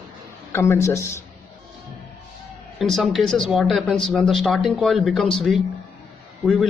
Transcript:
Commences. In some cases, what happens when the starting coil becomes weak, we will